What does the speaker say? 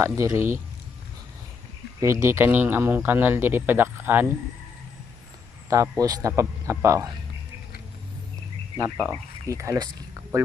Diri pwede kaning among kanal diri padak-an. Tapos napa oh. Napa oh. Halos.